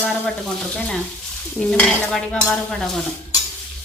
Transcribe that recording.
வறுபட்டு கொண்டிருக்கேன். இன்னும் நல்ல வடிவாக வறுபட வேணும்.